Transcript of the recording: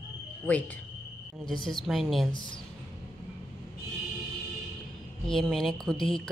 Wait, this is my nails. ये मैंने खुद ही।